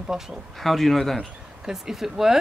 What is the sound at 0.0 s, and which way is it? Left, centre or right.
Speech, centre.